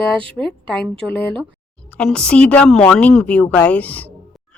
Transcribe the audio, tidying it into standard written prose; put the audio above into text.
আসবে, টাইম চলে এলো। And see the morning view, guys.